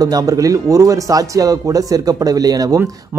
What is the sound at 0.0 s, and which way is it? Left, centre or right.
Speech, right.